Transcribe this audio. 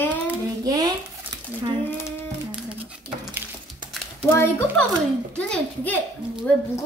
네 개, 다섯 개. 와, 이것 봐봐. 근데 되게 왜 무거워?